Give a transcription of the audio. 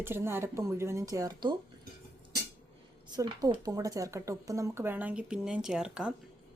വെച്ചിരുന്ന അരപ്പ് മുഴുവനും ചേർത്തു. സ്വല്പം ഉപ്പും കൂടെ ചേർക്കട്ടെ. ഉപ്പ് നമുക്ക് വേണമെങ്കിൽ പിന്നെയും ചേർക്കാം.